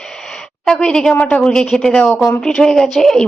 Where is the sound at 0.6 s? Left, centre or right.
Centre.